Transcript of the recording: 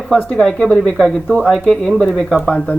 ಫಸ್ಟಿಗೆ ಆಯ್ಕೆ ಬರಿಬೇಕಾಗಿತ್ತು. ಆಯ್ಕೆ ಏನು ಬರಿಬೇಕಪ್ಪ ಅಂತಂದ್ರೆ.